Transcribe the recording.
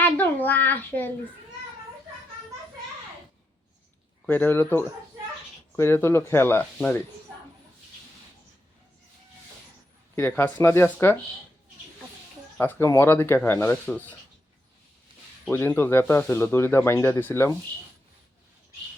একদম লাশ হয়ে গেছে। কইরা হইলো তো, কইরা তো হলো খেলা না রে। কিরে খাস না দি আজকে? আজকে মরা দিকে খায় না দেখছিস? ওই দিন তো জেতা ছিল, দড়িদা বাইন্দা দিছিলাম।